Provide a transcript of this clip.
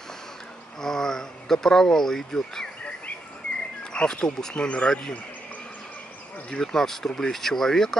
До провала идет автобус номер 1, 19 рублей с человека.